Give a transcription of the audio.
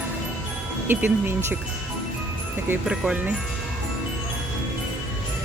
І пінгвінчик. Такий прикольний.